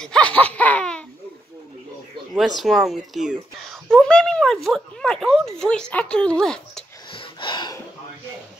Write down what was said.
What's wrong with you? Well, maybe my old voice actor left.